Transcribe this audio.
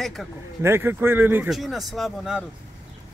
Nekako. Nekako ili nikako? Vrućina slabo narod.